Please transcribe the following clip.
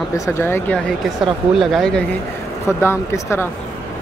पे सजाया गया है, किस तरह फूल लगाए गए हैं, खुद्दाम किस तरह।